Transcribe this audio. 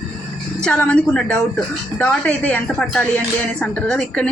చాలామందికి ఉన్న doubt, dot అయితే ఎంత పట్టాలి అండి అనేసి అంటారు కదా. ఇక్కడ.